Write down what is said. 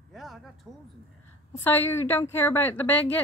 Yeah, I got tools in there. So you don't care about the bed getting